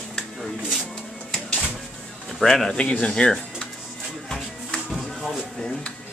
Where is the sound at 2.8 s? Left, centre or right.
Left.